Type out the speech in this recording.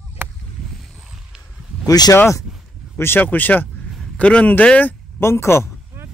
Good shot, good shot, good shot. 그런데 벙커.